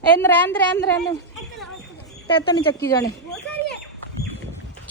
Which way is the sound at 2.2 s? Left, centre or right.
Centre.